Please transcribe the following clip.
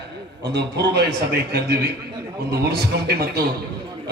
ಒಂದು ಪೂರ್ವಭಾವಿ ಸಭೆ ಕರೆದಿವಿ. ಒಂದು ಉರ್ಸ್ ಕಮಿಟಿ ಮತ್ತು.